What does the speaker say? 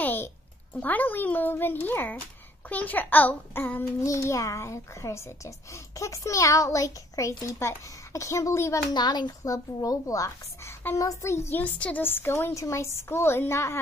Hey, why don't we move in here? Queen oh, yeah, of course it just kicks me out like crazy, but I can't believe I'm not in Club Roblox. I'm mostly used to just going to my school and not